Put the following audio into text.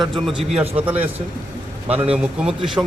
জন্য জিবি হাসপাতালে এসেছেন। মাননীয় মুখ্যমন্ত্রীর সঙ্গে।